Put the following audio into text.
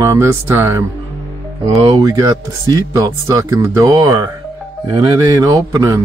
On this time? Oh, we got the seatbelt stuck in the door and it ain't opening.